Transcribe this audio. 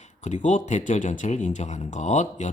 그리고 that절 전체를 인정하는 것.